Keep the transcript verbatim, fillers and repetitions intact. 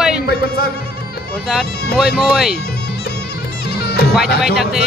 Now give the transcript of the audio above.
ពេជ្រប៊ុនសិទ្ធ ប៊ុនសិទ្ធមួយមួយវាយទៅវិញទឹកទេ។